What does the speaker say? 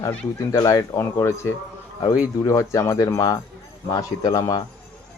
R 2-3টা light on করেছে। আর ওই দূরে হচ্ছে আমাদের মা, মা শীতলা মা।